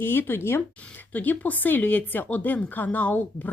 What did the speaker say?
І тоді посилюється один канал.